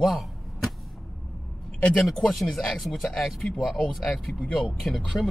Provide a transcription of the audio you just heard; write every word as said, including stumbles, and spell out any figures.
Wow. And then the question is asked, which I ask people, I always ask people, yo, can a criminal